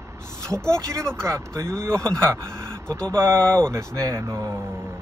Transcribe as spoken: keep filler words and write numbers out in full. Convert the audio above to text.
そこを切るのかというような言葉をですね、あの。